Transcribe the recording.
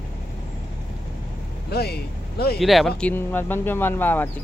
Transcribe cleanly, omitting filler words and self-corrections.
เลย ทีแรกมันกินมันว่าจะ